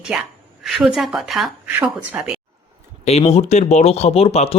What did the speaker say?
Media, সোজা কথা সহজভাবে। এই মুহূর্তের বড় খবর, পাথর।